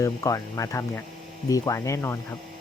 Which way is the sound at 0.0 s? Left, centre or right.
Centre.